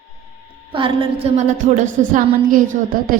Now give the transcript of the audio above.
पार्लरचं मला थोडंसं सामान घ्यायचं होतं.